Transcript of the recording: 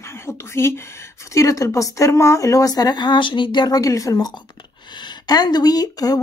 هيحطوا فيه فطيرة البسطرمة اللي هو سرقها عشان يديها الراجل اللي في المقابر. And we.